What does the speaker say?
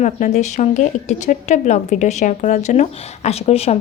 আপনাদের সঙ্গে একটি ছোট্ট blog video share করার জন্য। আশা করি।